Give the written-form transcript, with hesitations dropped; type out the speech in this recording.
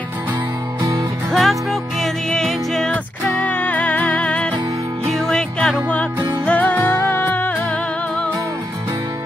The clouds broke and the angels cried. You ain't gotta walk alone.